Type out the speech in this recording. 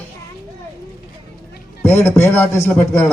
పేడ్ ఆర్టిస్టులు పెట్టుకున్నాను.